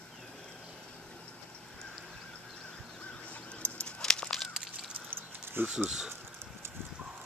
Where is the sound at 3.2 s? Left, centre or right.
Left.